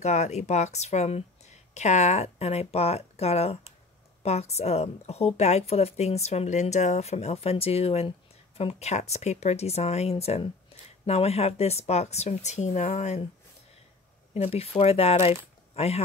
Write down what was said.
Got a box from Kat, and I got a box, a whole bag full of things from Linda from El Fundoo and from Kat's Paper Designs, and now I have this box from Tina. And you know, before that I